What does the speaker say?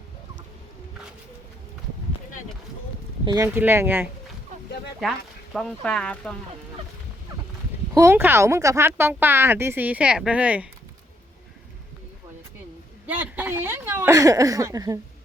เฮ็ดหยังกินแลงยาย จัก ปองปลาปอง หุงข้าวมึงกะผัดปองปลาหั่นติ สีแซ่บเด้อเฮ้ย อย่าตีเงา